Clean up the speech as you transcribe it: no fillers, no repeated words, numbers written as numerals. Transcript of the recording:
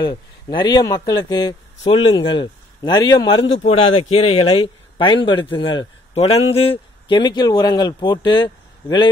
நிறைய மக்களுக்கு சொல்லுங்கள். நிறைய மருந்து போடாத கீரைகளை பயன்படுத்துங்கள். தொடர்ந்து கெமிக்கல் உரங்கள் போட்டு விளை.